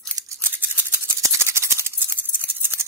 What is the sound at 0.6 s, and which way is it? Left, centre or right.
Scissors, right.